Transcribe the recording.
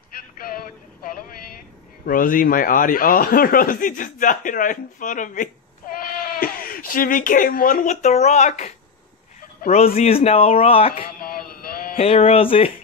Just go, just follow me. Rosie, my audio. Oh, Rosie just died right in front of me. She became one with the rock. Rosie is now a rock. I'm all alone. Hey, Rosie.